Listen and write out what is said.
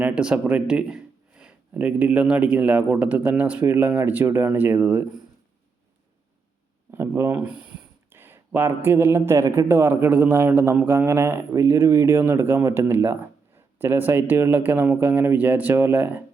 അതിനായിട്ട് സെപ്പറേറ്റ് ഒരു ഗ്രില്ലൊന്നും അടിക്കുന്നില്ല, ആ കൂട്ടത്തിൽ തന്നെ സ്പീഡിലങ്ങ് അടിച്ചു വിടുകയാണ് ചെയ്തത്. അപ്പം വർക്ക് ഇതെല്ലാം തിരക്കിട്ട് വർക്ക് എടുക്കുന്നതായതുകൊണ്ട് നമുക്കങ്ങനെ വലിയൊരു വീഡിയോ ഒന്നും എടുക്കാൻ പറ്റുന്നില്ല. ചില സൈറ്റുകളിലൊക്കെ നമുക്കങ്ങനെ വിചാരിച്ച പോലെ.